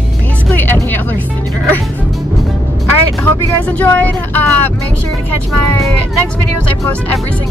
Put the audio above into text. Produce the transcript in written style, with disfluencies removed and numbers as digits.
Basically any other theater. Alright, hope you guys enjoyed. Make sure to catch my next videos. I post every single